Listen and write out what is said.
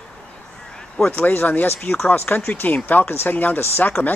We're with the ladies on the SBU cross-country team. Falcons heading down to Sacramento.